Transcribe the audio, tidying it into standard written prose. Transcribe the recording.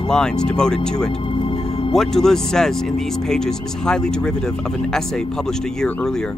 Lines devoted to it. What Deleuze says in these pages is highly derivative of an essay published a year earlier.